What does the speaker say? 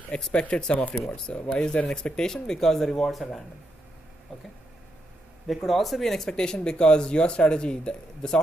Expected sum of rewards. So why is there an expectation? Because the rewards are random. Okay. There could also be an expectation because your strategy, the